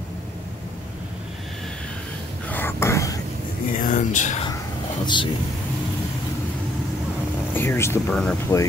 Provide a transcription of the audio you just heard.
And let's see. Here's the burner plate.